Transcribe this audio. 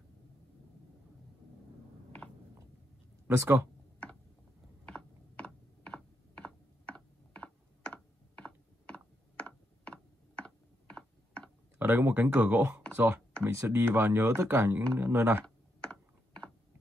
Let's go. Ở đây có một cánh cửa gỗ. Rồi, mình sẽ đi và nhớ tất cả những nơi này.